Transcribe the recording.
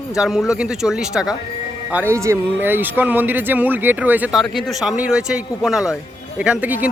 যার মূল্য কিন্তু 40 টাকা। আর এই যে ইস্কন মন্দিরের যে মূল গেট রয়েছে তার কিন্তু সামনেই রয়েছে এই কুপনালয়। এখান থেকেই কিন্তু।